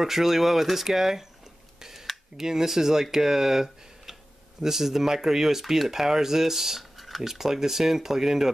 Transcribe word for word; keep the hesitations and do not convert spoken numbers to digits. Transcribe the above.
Works really well with this guy. Again, this is like uh, this is the micro U S B that powers this. You just plug this in, plug it into a